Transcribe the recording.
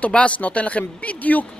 אוטובוס נותן לכם בדיוק.